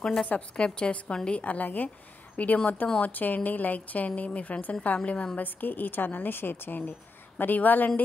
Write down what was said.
తప్పకుండా సబ్స్క్రైబ్ చేసుకోండి. అలాగే వీడియో మొత్తం వాచ్ చేయండి, లైక్ చేయండి, మీ friends and family మెంబర్స్కి ఈ ఛానల్ని షేర్ చేయండి. మరి ఇవ్వాలండి.